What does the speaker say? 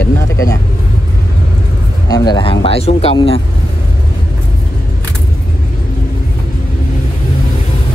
Chỉnh hết cả nhà. Em này là hàng bãi xuống công nha.